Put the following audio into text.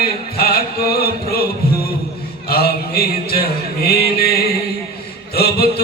থাকো প্রভু, আমি জমিনে, তবু।